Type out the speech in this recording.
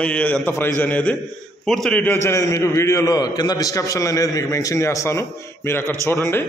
ఎంత ప్రైస్ అనేది పూర్తి డీటెయిల్స్ అనేది మీకు వీడియోలో కింద డిస్క్రిప్షన్ అనేది మీకు మెన్షన్ చేస్తాను, మీరు అక్కడ చూడండి.